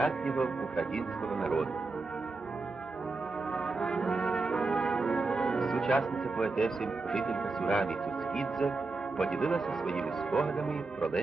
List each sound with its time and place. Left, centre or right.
0.0 s speech: centre
3.8 s brass instrument: centre
6.4 s speech: centre